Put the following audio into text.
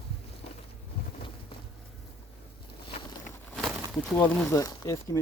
Bu çuvalımız da eskimiş.